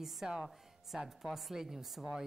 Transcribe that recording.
Pisao sad poslednju svoju.